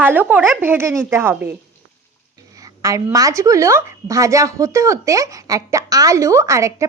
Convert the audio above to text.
ভালো করে ভেজে নিতে হবে। আর মাছগুলো ভাজা হতে হতে একটা আলু আর একটা